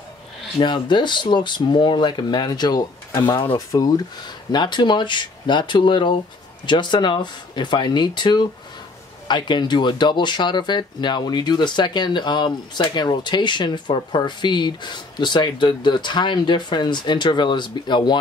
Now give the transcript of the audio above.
Now this looks more like a manageable amount of food. Not too much, not too little, just enough. If I need to, I can do a double shot of it. Now when you do the second rotation for per feed, the time difference interval is 1